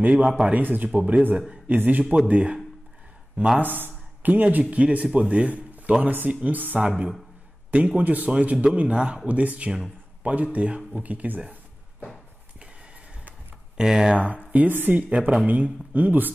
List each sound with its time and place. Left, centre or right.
0.0 s a man's voice: right
3.5 s a man's voice: right
6.8 s speech: right
9.7 s speech: centre
10.3 s a man's voice: right
13.7 s speech: centre
14.1 s a man's voice: right
15.0 s a man's voice: right